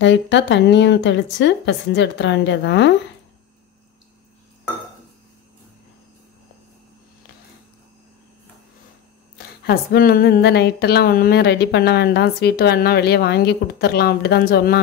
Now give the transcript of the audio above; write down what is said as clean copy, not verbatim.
லைட்டாக தண்ணியும் தெளித்து பிசைஞ்சு எடுத்துட வேண்டியதான். ஹஸ்பண்ட் வந்து இந்த நைட்டெல்லாம் ஒன்றுமே ரெடி பண்ண வேண்டாம், ஸ்வீட்டு வேணால் வெளியே வாங்கி கொடுத்துர்லாம் அப்படி தான் சொன்னாங்க.